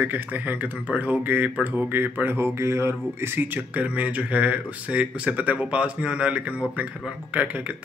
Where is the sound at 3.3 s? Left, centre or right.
Right.